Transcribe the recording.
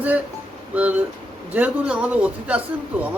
মানে যেহেতু উনি আমাদের অতিথি আসছেন তো।